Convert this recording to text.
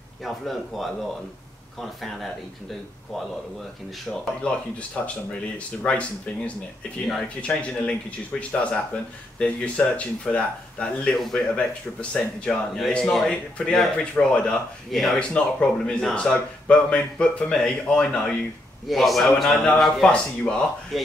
Yeah, I've learned quite a lot and kind of found out that you can do quite a lot of the work in the shop. Like you just touched on, really, it's the racing thing, isn't it? If you know, if you're changing the linkages, which does happen, then you're searching for that little bit of extra percentage, aren't you? It's not for the average rider, you know, it's not a problem, is it? So, but I mean, but for me, I know you quite well, and I know how fussy you are. Yeah.